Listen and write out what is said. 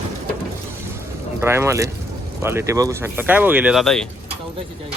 Dry माल आहे, quality बघू शकता. काय भाव गेले दादा हे? 1440.